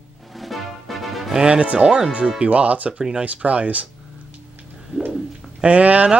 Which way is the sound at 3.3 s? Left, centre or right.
Right.